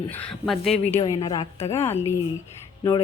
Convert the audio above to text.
ಮದುವೆ ವಿಡಿಯೋ ಏನಾರು ಹಾಕ್ದಾಗ ಅಲ್ಲಿ ನೋಡಿ.